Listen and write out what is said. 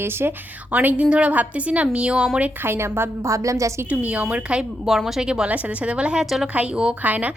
এসে অনেক দিন ধরে ভাবতেছি না মিও আমরে খাই না, ভাবলাম যে আজকে একটু মিও আমর খাই। বরমশাইকে বলার সাথে সাথে বলে হ্যাঁ চলো খাই, ও খায় না।